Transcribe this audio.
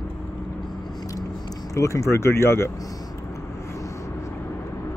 If you're looking for a good yogurt,